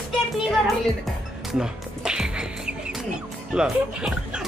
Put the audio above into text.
ल। ल।